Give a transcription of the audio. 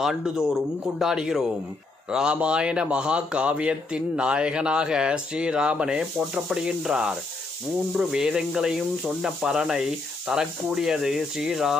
ஆண்டுதோறும் கொண்டாடுகிறோம். ராமாயண மகா காவியத்தின் நாயகனாக ஸ்ரீராமனே போற்றப்படுகின்றார். மூன்று வேதங்களையும் சொன்ன பலனை தரக்கூடியது ஸ்ரீராம.